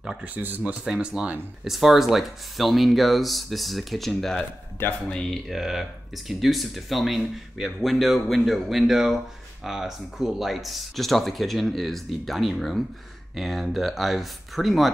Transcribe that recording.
Dr. Seuss's most famous line. As far as like filming goes, this is a kitchen that definitely is conducive to filming. We have window, window, window, some cool lights. Just off the kitchen is the dining room. And I've pretty much